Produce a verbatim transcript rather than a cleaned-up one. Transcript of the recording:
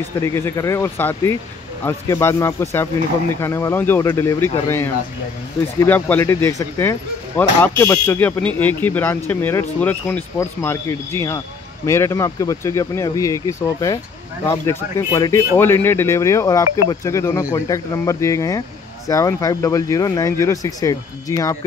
इस तरीके से कर रहे हैं। और साथ ही उसके बाद मैं आपको सैफ यूनिफॉर्म दिखाने वाला हूँ जो ऑर्डर डिलीवरी कर रहे हैं हम, तो इसकी भी आप क्वालिटी देख सकते हैं। और आपके बच्चों की अपनी एक ही ब्रांच है मेरठ सूरजकुंड स्पोर्ट्स मार्केट। जी हाँ, मेरठ में आपके बच्चों की अपनी अभी एक ही शॉप है। तो आप देख सकते हैं quality, all India delivery है। और आपके बच्चों के दोनों कॉन्टैक्ट नंबर दिए गए हैं seven five double zero nine zero six eight. जी हाँ, आपके।